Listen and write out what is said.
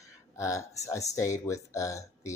I stayed with the